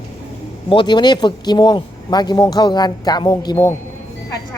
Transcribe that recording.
ปกติวันนี้ฝึกกี่โมง มากี่โมงเข้างานกะโมงกี่โมง ผัดเช้า